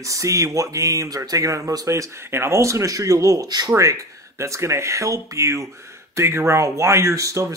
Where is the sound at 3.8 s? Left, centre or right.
Right.